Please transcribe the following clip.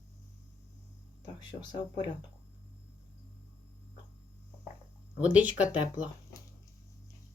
Так що все в порядку. Водичка тепла.